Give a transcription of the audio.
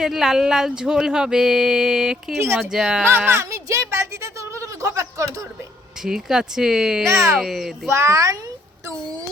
লাল লাল ঝোল হবে, কি মজা। মা, আমি যে বালতিতে তুলবো তুমি ঘপাত করে ধরবে। ঠিক আছে। 1 2।